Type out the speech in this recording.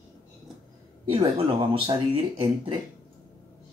Y luego lo vamos a dividir entre